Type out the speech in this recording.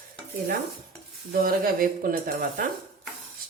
ఇలా దోరగా వేపుకున్న తర్వాత.